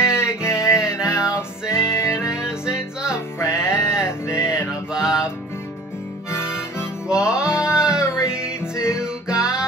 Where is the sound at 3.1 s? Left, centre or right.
Left.